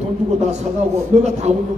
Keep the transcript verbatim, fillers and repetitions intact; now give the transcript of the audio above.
돈 주고 다 사가고 너가 다 운영.